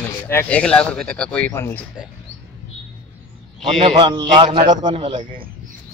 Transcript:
मिलेगा। 1 लाख रुपए तक का कोई भी फोन मिल सकता है। लाख नगद को नहीं मिलेगी।